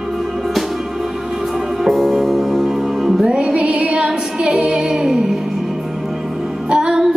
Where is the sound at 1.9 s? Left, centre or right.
Centre.